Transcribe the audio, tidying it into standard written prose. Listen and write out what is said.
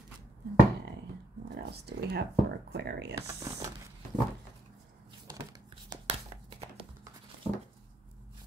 Okay, what else do we have for Aquarius?